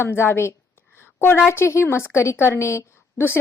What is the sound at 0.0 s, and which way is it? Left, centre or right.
A woman's voice, left.